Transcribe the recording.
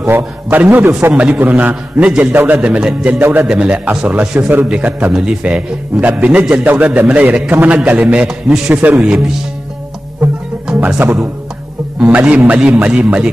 Kɔ bari n y'o de fɔ Mali kɔnɔ na, ne Jeli Dawuda Dɛmɛlɛ, Jeli Dawuda Dɛmɛlɛ, a sɔrɔla chauffeur de ka tanuli fɛ. Nka bi ne Jeli Dawuda Dɛmɛlɛ yɛrɛ kamana galen bɛ ni chauffeur ye bi, bari sabu dun Mali, Mali, Mali, Mali.